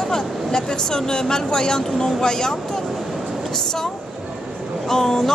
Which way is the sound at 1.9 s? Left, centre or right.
Centre.